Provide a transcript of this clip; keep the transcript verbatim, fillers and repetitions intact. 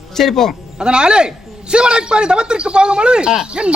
சரி போ. அதனாலே சிவனை பாடி தவத்திற்கு போகும் பொழுது ஆ. என்.